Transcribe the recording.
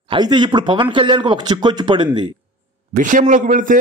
అయితే ఇప్పుడు పవన్ కళ్యాణ్కు ఒక చిక్కొచ్చి పడింది. విషయంలోకి వెళితే